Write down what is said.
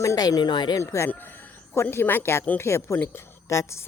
มันได้หน่อยๆเด้อเพื่อน คนที่มาจากกรุงเทพฯ พุ่นก็